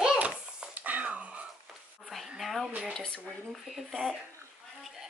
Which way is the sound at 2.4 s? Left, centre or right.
Centre.